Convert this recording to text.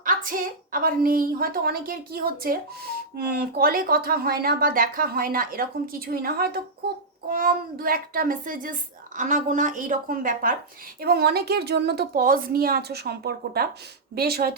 আছে আবার নেই। হয়তো অনেকের কি হচ্ছে, কলে কথা হয় না বা দেখা হয় না, এরকম কিছুই না, হয়তো খুব কম দু একটা মেসেজেস আনাগোনা এইরকম ব্যাপার। এবং অনেকের জন্য তো পজ নিয়ে আছো সম্পর্কটা, বেশ হয়তো।